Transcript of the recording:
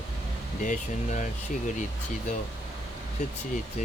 National Security the Street.